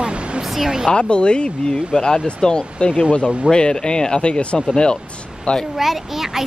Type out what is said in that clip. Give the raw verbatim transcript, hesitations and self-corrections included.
I'm serious. I believe you, but I just don't think it was a red ant. I think it's something else. Like it's a red ant, I